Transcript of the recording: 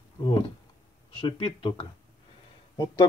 Вот. Шипит только. Вот так.